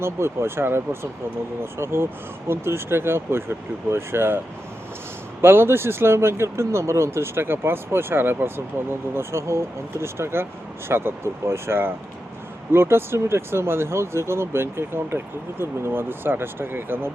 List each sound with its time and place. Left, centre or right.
0.0 s speech: right
1.8 s speech: right
5.4 s speech: right